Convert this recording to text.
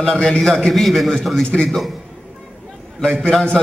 La realidad que vive nuestro distrito. La esperanza.